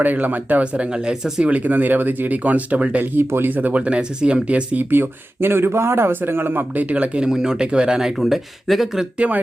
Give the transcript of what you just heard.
ഉൾപ്പെടെയുള്ള മറ്റവസരങ്ങൾ, SSC വിളിക്കുന്ന നിരവധി GD constable, Delhi police, അതുപോലെ തന്നെ SSC MTS, CPO, ഇങ്ങനെ ഒരുപാട് അവസരങ്ങളും അപ്ഡേറ്റുകളൊക്കെ ഇനി മുന്നോട്ടേക്ക് വരാനായിട്ടുണ്ട്. ഇതൊക്കെ കൃത്യമായിട്ട്.